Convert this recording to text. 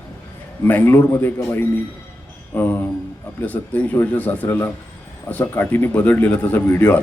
मँगलोरमध्ये एका बाईनी आपल्या 87 वर्षाच्या सासऱ्याला असा काठीने बदडलेला त्याचा व्हिडिओ आला.